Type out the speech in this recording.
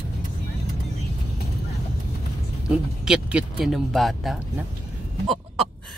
Ang cute-cute niya ng bata, na?